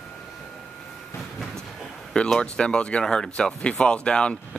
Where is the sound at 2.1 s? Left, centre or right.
Centre.